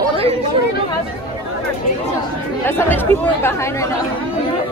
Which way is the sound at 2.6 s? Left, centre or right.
Centre.